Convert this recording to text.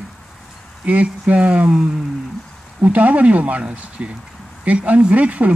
એક ઉતાવળિયો માણસ છે, એક અનગ્રેટફુલ.